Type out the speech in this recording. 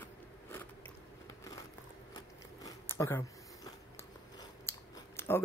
Okay.